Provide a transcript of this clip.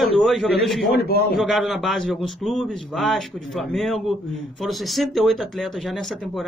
Jogadores que jogaram na base de alguns clubes, de Vasco, de Flamengo. Foram 68 atletas já nessa temporada.